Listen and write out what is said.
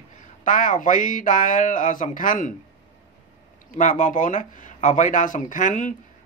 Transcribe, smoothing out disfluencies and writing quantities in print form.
តែអ្វីដែលសំខាន់ បាទបងប្អូនណា អ្វីដែលសំខាន់។